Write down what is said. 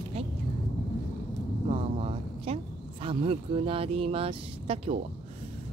はい。ももちゃん、寒くなりました、今日は。